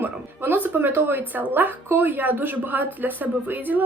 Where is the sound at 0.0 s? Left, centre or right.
Right.